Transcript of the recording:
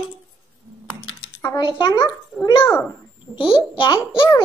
अब लिखे हम लोग blue, BLUE।